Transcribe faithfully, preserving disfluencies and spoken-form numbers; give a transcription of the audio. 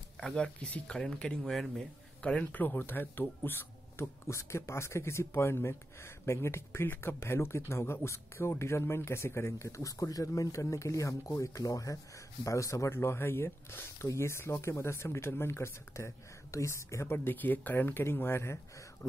अगर किसी current carrying wire में करंट फ्लो होता है तो उस तो उसके पास के किसी पॉइंट में मैग्नेटिक फील्ड का वैल्यू कितना होगा उसको डिटरमाइन कैसे करेंगे। तो उसको डिटरमाइन करने के लिए हमको एक लॉ है, Biot Savart law है ये। तो ये इस लॉ के मदद से हम डिटरमाइन कर सकते हैं। तो इस यहाँ पर देखिए एक current carrying wire है और।